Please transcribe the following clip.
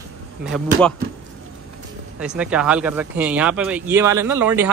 महबूबा, इसने क्या हाल कर रखे हैं यहाँ पे। ये वाले ना लौंडे।